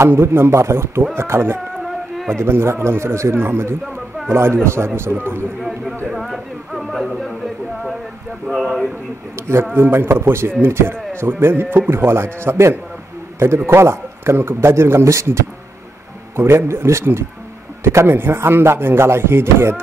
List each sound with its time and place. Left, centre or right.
0.0 s chopping: right
1.1 s a man's voice: right
1.8 s a sound: centre
2.4 s chopping: right
5.1 s a man's voice: right
5.6 s speech: centre
9.8 s chopping: right
10.6 s a man's voice: right
13.7 s chopping: right